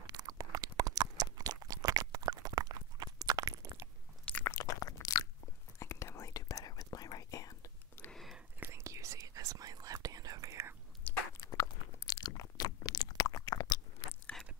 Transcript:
I can definitely do better with my right hand. I think you see it as my left hand over here. I have a